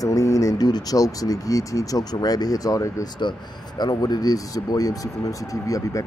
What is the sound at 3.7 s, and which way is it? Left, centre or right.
Speech, left.